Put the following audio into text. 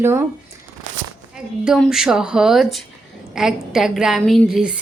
একদম সহজ একটা গ্রামীণ।